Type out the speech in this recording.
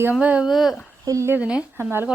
അധികം വേവ് ഇല്ല ഇതിന്, എന്നാൽ.